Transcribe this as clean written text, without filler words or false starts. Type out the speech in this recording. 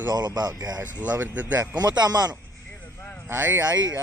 It's all about, guys. Love it to death. ¿Cómo estás, mano? Ahí, ahí.